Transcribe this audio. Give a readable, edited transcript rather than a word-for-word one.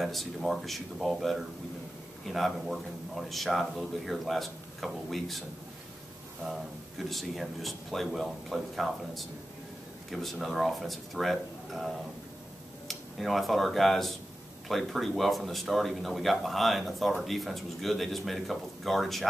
To see DeMarcus shoot the ball better. He and I have been working on his shot a little bit here the last couple of weeks, and good to see him just play well and play with confidence and give us another offensive threat. You know, I thought our guys played pretty well from the start, even though we got behind. I thought our defense was good. They just made a couple of guarded shots.